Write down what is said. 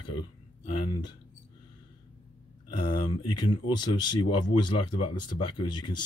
And you can also see what I've always liked about this tobacco is you can